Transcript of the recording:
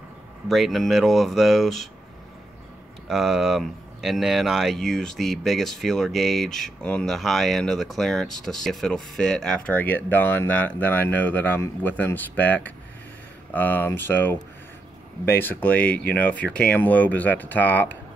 right in the middle of those. And then I use the biggest feeler gauge on the high end of the clearance to see if it'll fit after I get done. Then I know that I'm within spec. So basically, you know, if your cam lobe is at the top,